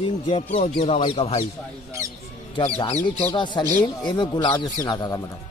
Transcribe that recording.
जयपुर और जोधाबाई का भाई। जब जहांगीर छोटा सलीम, ये में गुलाब जैसे आता था मैडम।